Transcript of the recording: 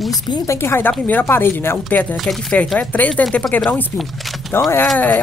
O espinho tem que raidar primeiro a parede, né? O teto, né? Que é de ferro. Então é 3 TNT pra quebrar um espinho. Então é